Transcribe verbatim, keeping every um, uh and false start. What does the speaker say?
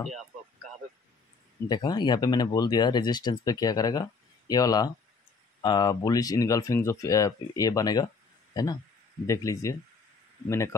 ये आपको कहाँ पे देखा, यहाँ पे मैंने बोल दिया रेजिस्टेंस पे क्या करेगा, ये वाला बुलिश इनगल्फिंग जो ये बनेगा, है ना। देख लीजिए मैंने।